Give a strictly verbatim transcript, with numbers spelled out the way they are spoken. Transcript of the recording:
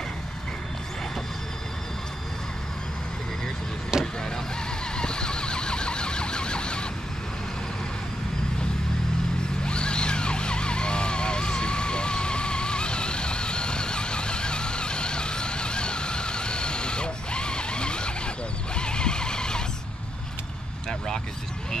Figure here, so just cruise right out there. Oh, that was super close. That rock is just painted.